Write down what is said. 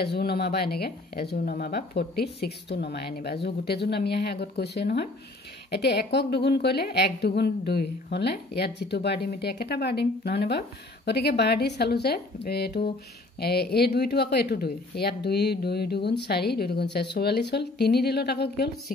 এযোৰ নমাবা, এনেকৈ এযোৰ নমাবা, 46টো নমাই আনিবা। এযোৰ গোটেইযোৰ নামি আহে, আগত কৈছোৱে নহয়। এতিয়া একক দুগুণ কৰিলে এক দুগুণ দুই হ'লনে? ইয়াত যিটো বাৰ দিম, এতিয়া একেটা বাৰ দিম, নহয়নে বাৰু? গতিকে বাৰ দি চালোঁ যে এইটো এই দুইটো আকৌ এইটো দুই, ইয়াত দুই, দুই দুগুণ চাৰি, দুই দুগুণ চাৰি, 44 হ'ল। তিনি দিলত আকৌ কি হ'ল?